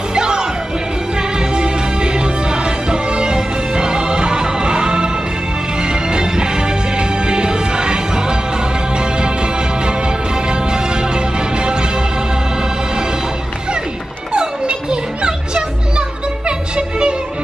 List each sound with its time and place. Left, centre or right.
0.1 s music: right
14.3 s music: right